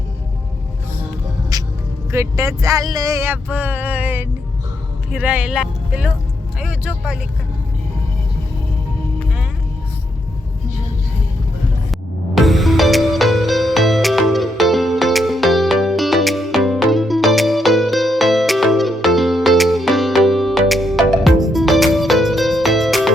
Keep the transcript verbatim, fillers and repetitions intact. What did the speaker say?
कुठं चाललोय आपण फिरायला? पिलू, अयो, झोप आली का? हं?